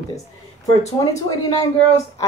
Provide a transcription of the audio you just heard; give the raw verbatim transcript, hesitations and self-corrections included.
This for twenty-two eighty-nine, girls.